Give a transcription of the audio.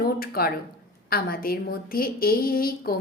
Note করো, আমাদের মধ্যে এই এই।